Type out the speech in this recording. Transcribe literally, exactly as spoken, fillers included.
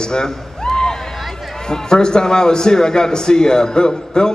Man. First time I was here, I got to see uh, Bill, Bill.